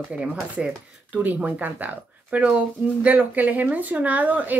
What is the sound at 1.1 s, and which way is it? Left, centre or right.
Speech, right.